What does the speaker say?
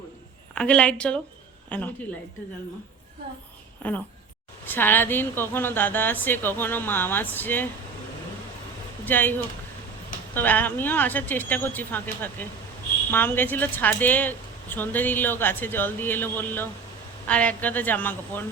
আগে লাইট জ্বালো। এনো। লাইটটা জ্বালমা। এনো। সারাদিন কখনো দাদা আসছে, কখনো মাম আসছে, যাই হোক, তবে আমিও আসার চেষ্টা করছি ফাঁকে ফাঁকে। মাম গেছিলো ছাদে, সন্ধে দিল, গাছে জল দিয়ে এলো বললো, আর এক গাদা জামা কাপড়।